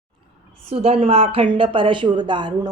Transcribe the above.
Sudhanva खंडपरशुर्दारुणो.